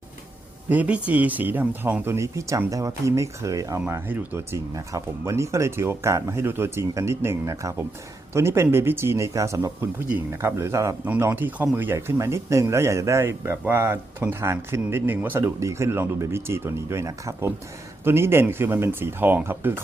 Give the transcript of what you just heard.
Baby G สีดำทองตัวนี้พี่จำได้ว่าพี่ไม่เคยเอามาให้ดูตัวจริงนะครับผมวันนี้ก็เลยถือโอกาสมาให้ดูตัวจริงกันนิดหนึ่งนะครับผมตัวนี้เป็น Baby G นาฬิกาสำหรับคุณผู้หญิงนะครับหรือสำหรับน้องๆที่ข้อมือใหญ่ขึ้นมานิดนึงแล้วอยากจะได้แบบว่าทนทานขึ้นนิดนึงวัสดุดีขึ้นลองดู Baby G ตัวนี้ด้วยนะครับผมตัวนี้เด่นคือมันเป็นสีทองครับคือ